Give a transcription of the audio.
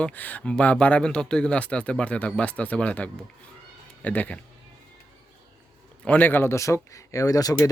বা বাড়াবেন ততই কিন্তু আস্তে আস্তে বাড়তে থাকবো, আস্তে আস্তে বাড়তে থাকবো। এ দেখেন অনেক আলো দর্শক। ওই দর্শক।